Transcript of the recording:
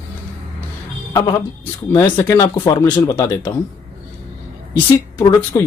अब मैं सेकेंड आपको फॉर्मुलेशन बता देता हूँ। इसी प्रोडक्ट्स को।